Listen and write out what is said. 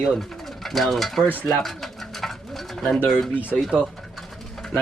Yun, ng first lap ng Derby. So ito,